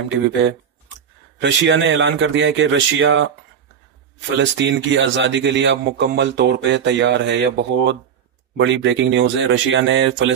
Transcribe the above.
TV पे। Russia ने ऐलान कर दिया है कि रशिया फ़लस्तीन की आज़ादी के लिए अब मुकम्मल तौर पे तैयार है। यह बहुत बड़ी ब्रेकिंग न्यूज़ है। रशिया ने।